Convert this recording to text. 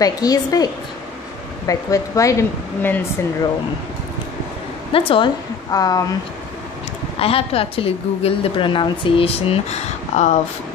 Becky is big. Beckwith-Wiedemann syndrome. That's all. I have to actually Google the pronunciation of